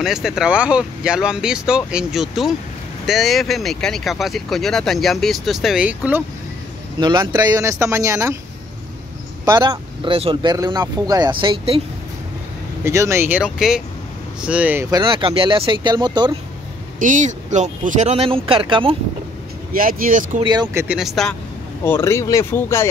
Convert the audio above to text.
Este trabajo ya lo han visto en YouTube, TDF Mecánica Fácil con Jonathan, ya han visto este vehículo. Nos lo han traído en esta mañana para resolverle una fuga de aceite. Ellos me dijeron que se fueron a cambiarle aceite al motor y lo pusieron en un cárcamo y allí descubrieron que tiene esta horrible fuga de